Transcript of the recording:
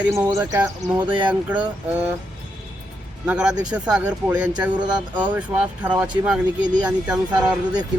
महोदयांकडं नगराध्यक्ष सागर पोळ यांच्या विरोधात अविश्वास ठरावाची मागणी केली आणि त्यानुसार अर्ज देखील.